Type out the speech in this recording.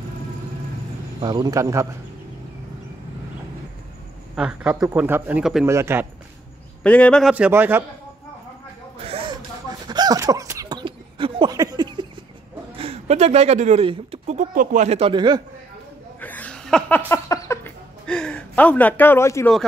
มาลุ้นกันครับ อ่ะครับทุกคนครับ อันนี้ก็เป็นบรรยากาศ เป็นยังไงบ้างครับเสี่ยบอยครับ มันจังไดกันดูดิ กุ๊กกุ๊กกลัวกลัวเทตอนนี้เฮ้ย เอ้า หนัก 900 กิโลครับ